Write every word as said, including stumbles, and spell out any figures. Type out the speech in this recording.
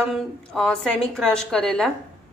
Semi crush કરેલા.